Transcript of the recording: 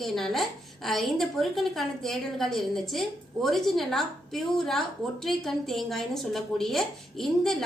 இந்த பொருட்களுக்கான தேடல்கள் இருந்துச்சு. ஒரிஜினலா பியூரா ஒற்றை கண் தேங்காய்னு சொல்லக்கூடிய இந்த